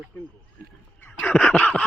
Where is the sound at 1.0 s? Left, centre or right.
Centre.